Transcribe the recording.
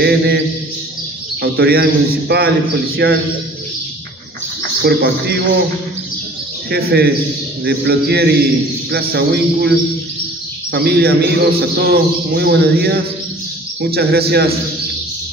N, autoridades municipales, policial, cuerpo activo, jefes de Plottier y Plaza Huincul, familia, amigos, a todos, muy buenos días. Muchas gracias.